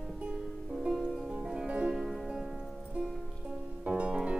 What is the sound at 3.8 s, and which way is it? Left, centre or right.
Music, right.